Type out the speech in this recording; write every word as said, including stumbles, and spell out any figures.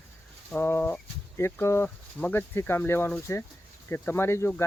એક મગજથી કામ લેવાનું છે કે તમારી જો.